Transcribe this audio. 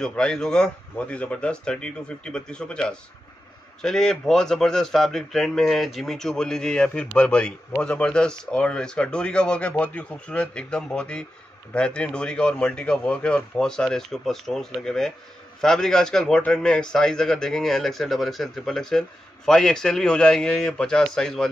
जो प्राइस होगा बहुत ही ज़बरदस्त 3250, 3250। चलिए बहुत ज़बरदस्त फैब्रिक ट्रेंड में है, जिमी चू बोल लीजिए या फिर बर्बरी, बहुत ज़बरदस्त। और इसका डोरी का वर्क है बहुत ही खूबसूरत, एकदम बहुत ही बेहतरीन डोरी का और मल्टी का वर्क है और बहुत सारे इसके ऊपर स्टोन्स लगे हुए हैं। फैब्रिक आजकल बहुत ट्रेंड में है। साइज अगर देखेंगे L XL, double XL, triple XL, 5XL भी हो जाएंगे ये 50 साइज वाले।